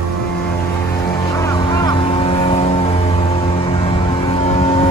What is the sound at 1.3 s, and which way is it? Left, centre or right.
Vehicle, centre.